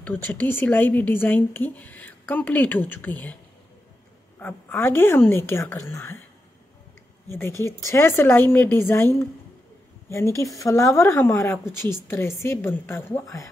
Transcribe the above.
तो छठी सिलाई भी डिज़ाइन की कंप्लीट हो चुकी है। अब आगे हमने क्या करना है, ये देखिए 6 सिलाई में डिज़ाइन यानी कि फ्लावर हमारा कुछ इस तरह से बनता हुआ आया।